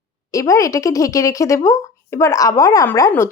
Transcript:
এবার এটাকে ঢেকে রেখে দেবো। এবার আবার আমরা নতুন।